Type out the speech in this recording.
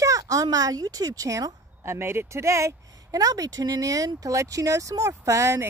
Out on my YouTube channel, I Made It Today, and I'll be tuning in to let you know some more fun.